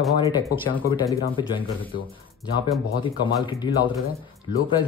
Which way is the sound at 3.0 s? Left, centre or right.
Centre.